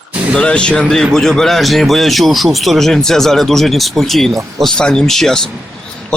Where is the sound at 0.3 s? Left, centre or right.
Centre.